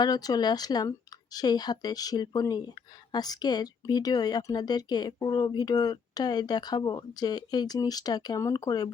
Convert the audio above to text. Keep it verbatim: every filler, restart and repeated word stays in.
আবারও চলে আসলাম সেই হাতের শিল্প নিয়ে। আজকের ভিডিওয় আপনাদেরকে পুরো ভিডিওটাই দেখাবো যে এই জিনিসটা কেমন করে।